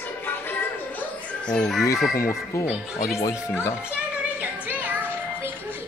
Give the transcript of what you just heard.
위에서 본 모습도 아주 멋있습니다.